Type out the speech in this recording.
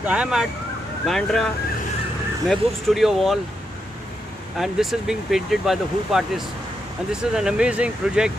I am at Bandra Mehboob Studio Wall, and this is being painted by the Hoop artist, and this is an amazing project.